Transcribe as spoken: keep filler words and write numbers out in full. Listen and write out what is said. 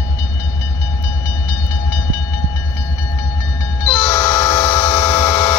(no speech)